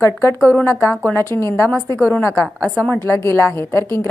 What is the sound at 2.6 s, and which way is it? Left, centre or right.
Speech, centre.